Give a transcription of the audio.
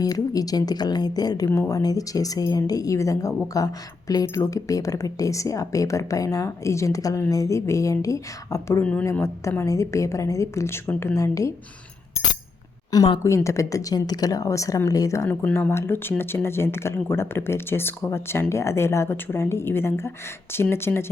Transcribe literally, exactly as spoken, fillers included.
మీరు ఈ జంతికలను అయితే రిమూవ్ అనేది చేసేయండి. ఈ విధంగా ఒక ప్లేట్లోకి పేపర్ పెట్టేసి ఆ పేపర్ పైన ఈ జంతికలు అనేది వేయండి. అప్పుడు నూనె మొత్తం అనేది పేపర్ అనేది పీల్చుకుంటుందండి. మాకు ఇంత పెద్ద జంతికలు అవసరం లేదు అనుకున్న వాళ్ళు చిన్న చిన్న జంతికలను కూడా ప్రిపేర్ చేసుకోవచ్చండి. అది ఎలాగో చూడండి. ఈ విధంగా చిన్న చిన్న.